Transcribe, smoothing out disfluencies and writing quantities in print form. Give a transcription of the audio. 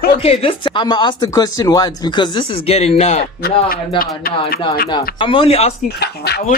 Okay, this time I'm gonna ask the question once because this is getting nah. I'm only asking.